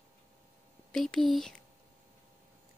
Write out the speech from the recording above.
Baby.